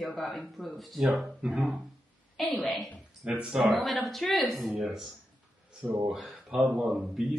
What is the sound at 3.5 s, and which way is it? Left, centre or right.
Speech, centre.